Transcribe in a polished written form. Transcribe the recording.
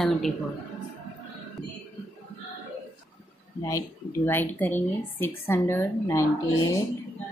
74। Right divide करेंगे 698।